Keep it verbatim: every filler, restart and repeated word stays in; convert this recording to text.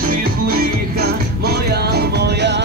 Від лиха, моя, моя.